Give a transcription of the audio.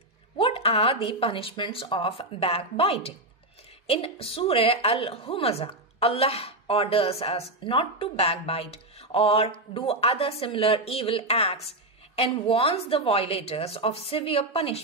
What are the punishments of backbiting? In Surah Al-Humazah, Allah orders us not to backbite or do other similar evil acts and warns the violators of severe punishment.